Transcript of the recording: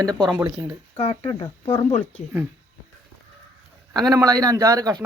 അതിന്റെ പുറം പൊളിക്കുന്നുണ്ട്. കാട്ടുണ്ടോ? പുറം പൊളിക്ക്. അങ്ങനെ നമ്മൾ അതിന് 5-6 കഷ്ണം.